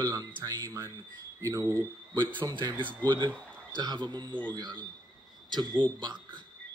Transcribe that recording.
A long time, and you know, but sometimes it's good to have a memorial to go back.